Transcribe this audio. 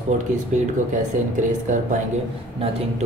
की स्पीड को कैसे इंक्रीज़ कर पाएंगे नथिंग।